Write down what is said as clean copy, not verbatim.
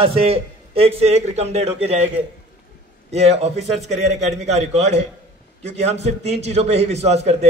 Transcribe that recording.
से एक से एक रिकमेंडेड होके जाएंगे। ये officers career academy का रिकॉर्ड है, क्योंकि हम सिर्फ तीन चीजों पे ही विश्वास करते हैं।